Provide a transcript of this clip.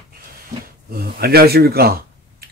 안녕하십니까.